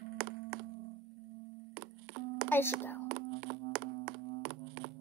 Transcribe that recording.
I should go.